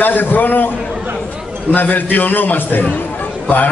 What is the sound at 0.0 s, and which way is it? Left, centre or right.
Speech, left.